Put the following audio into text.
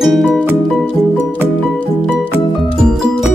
(no speech)